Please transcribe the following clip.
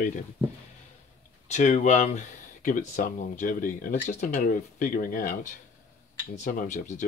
To give it some longevity. And it's just a matter of figuring out, and sometimes you have to do